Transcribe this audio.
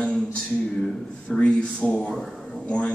1, 2, 3, 4, 1.